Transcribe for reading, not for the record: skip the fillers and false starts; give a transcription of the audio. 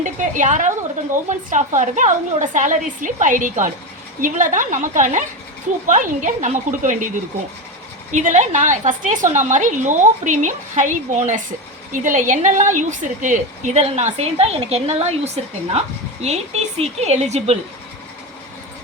ரெண்டு பேர் யாராவது ஒருத்தர் கவர்மெண்ட் ஸ்டாஃபாக இருந்தால் அவங்களோட salary slip, ID card, இவ்வளோ தான் நமக்கான ப்ரூஃபாக இங்கே நம்ம கொடுக்க வேண்டியது இருக்கும். இதில் நான் ஃபஸ்ட்டே சொன்ன மாதிரி low premium, high bonus. இதில் என்னெல்லாம் யூஸ் இருக்குது, இதில் நான் சேர்ந்தா எனக்கு என்னெல்லாம் யூஸ் இருக்குன்னா, 80Cக்கு எலிஜிபிள்.